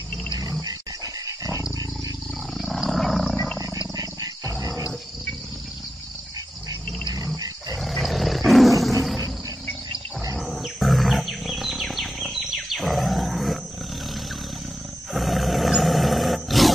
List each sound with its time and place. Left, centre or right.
0.5 s dog: right
2.5 s wild animals: centre
3.9 s wild animals: right
7.7 s roar: centre
10.3 s wild animals: centre
15.1 s roar: centre